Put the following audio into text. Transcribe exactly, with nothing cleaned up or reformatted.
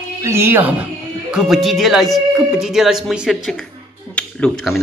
Liam, купати делать, купати делать, мой сердчик. Любчика.